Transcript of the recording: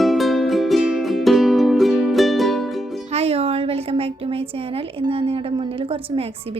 Hi all, welcome back to my channel. ഇന്ന് നിങ്ങളുടെ മുന്നിൽ കുറച്ച് മാക്സി.